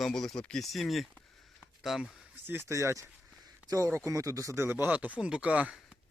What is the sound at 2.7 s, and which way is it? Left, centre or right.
Speech, right.